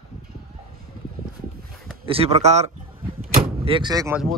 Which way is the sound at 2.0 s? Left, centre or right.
Centre.